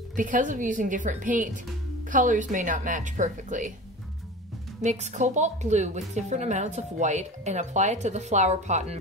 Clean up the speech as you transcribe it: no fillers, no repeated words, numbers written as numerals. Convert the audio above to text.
Because of using different paint, colors may not match perfectly. Mix cobalt blue with different amounts of white and apply it to the flower pot and